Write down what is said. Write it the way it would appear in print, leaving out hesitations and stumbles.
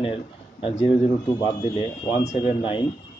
002 বাদ দিলে 179।